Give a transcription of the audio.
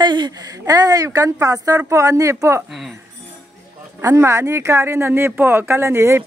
Hei kan pastor pawh ani pawh an mahni car in ani pawh kal ani hei.